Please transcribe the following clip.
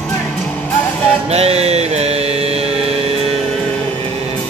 And maybe.